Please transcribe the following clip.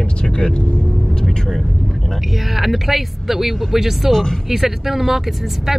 Seems too good to be true, you know? Yeah, and the place that we just saw, he said it's been on the market since